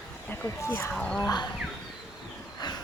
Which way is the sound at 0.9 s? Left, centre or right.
Centre.